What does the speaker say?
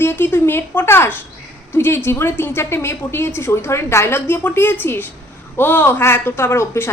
দিয়ে কি তুই মেয়ে পটাস? তুই যে জীবনে 3-4টে মেয়ে পটিয়েছিস, ওই ধরনের ডায়লগ দিয়ে পটিয়েছিস? ও হ্যাঁ, তোর তো আবার অভ্যেস।